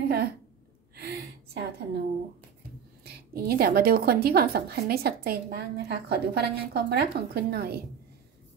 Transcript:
นะคะ ชาวธนู นี้เดี๋ยวมาดูคนที่ความสัมพันธ์ไม่ชัดเจนบ้างนะคะ ขอดูพลังงานความรักของคุณหน่อย